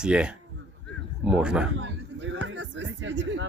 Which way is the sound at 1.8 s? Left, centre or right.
Right.